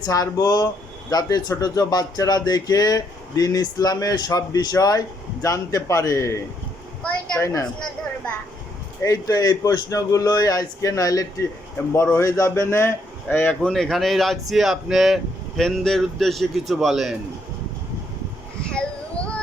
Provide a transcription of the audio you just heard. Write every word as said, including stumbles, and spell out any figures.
ছাড়বো, যাতে ছোট ছোট বাচ্চারা দেখে দিন ইসলামের সব বিষয় জানতে পারে। কয়টা তাই না? প্রশ্ন ধরবা? এই তো এই প্রশ্নগুলোই আজকে, নাইলে টি- বড় হয়ে যাবে না। এই এখন এখানেই রাখছি। আপনি ফ্রেন্ডদের উদ্দেশ্যে কিছু বলেন। হ্যালো।